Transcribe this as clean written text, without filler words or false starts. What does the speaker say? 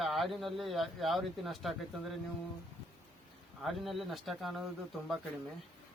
ಆಡಿನಲ್ಲಿ ಯಾವ ರೀತಿ ನಷ್ಟ ಆಕೈತೆ ಅಂದರೆ, ನೀವು ಆಡಿನಲ್ಲಿ ನಷ್ಟ ಕಾಣೋದು ತುಂಬ ಕಡಿಮೆ.